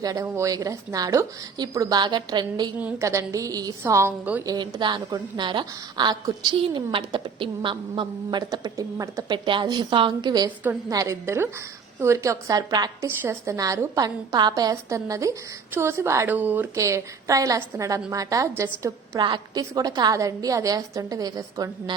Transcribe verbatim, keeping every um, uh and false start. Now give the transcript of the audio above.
గడమ ఓ ఎగరేస్తున్నాడు. ఇప్పుడు బాగా ట్రెండింగ్ కదండి ఈ సాంగ్, ఏంటిదా అనుకుంటున్నారా? ఆ కుర్చీని మడత పెట్టి మమ్మ మడత పెట్టి మడత పెట్టి అదే సాంగ్కి వేసుకుంటున్నారు ఇద్దరు. ఊరికే ఒకసారి ప్రాక్టీస్ చేస్తున్నారు. పన్ పాప వేస్తున్నది చూసి వాడు ఊరికే ట్రైల్ వేస్తున్నాడు అనమాట. జస్ట్ ప్రాక్టీస్ కూడా కాదండి, అది వేస్తుంటే వేసేసుకుంటున్నారు.